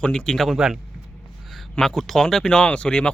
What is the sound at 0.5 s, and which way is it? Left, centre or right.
Speech, centre.